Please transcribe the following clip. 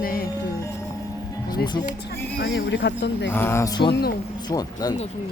네, 그 성수? 아니 우리 갔던데. 아, 수원? 종로. 수원. 난 종로.